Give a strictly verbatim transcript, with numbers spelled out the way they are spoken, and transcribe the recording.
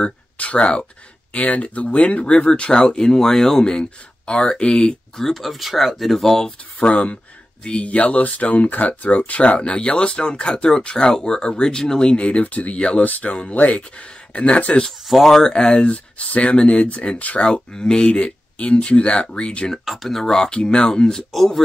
Trout. And the Wind River trout in Wyoming are a group of trout that evolved from the Yellowstone cutthroat trout. Now, Yellowstone cutthroat trout were originally native to the Yellowstone Lake, and that's as far as salmonids and trout made it into that region, up in the Rocky Mountains, over